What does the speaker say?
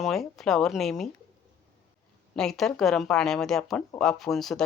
त्यामुळे फ्लॉवर नेहमी नाहीतर गरम पाण्यामध्ये आपण वाफवूनसुद्धा.